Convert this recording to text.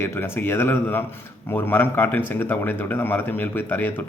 கேட்டிருக்கேன். ஸோ எதிலிருந்து தான் ஒரு மரம் காற்றின் செங்குத்தாக உடைந்து விட்டு அந்த மரத்தின் மேல் போய் தரையை தொற்று.